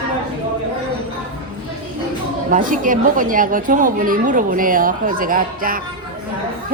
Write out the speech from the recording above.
맛있게 먹었냐고 종업원이 물어보네요. 그래서 제가 쫙.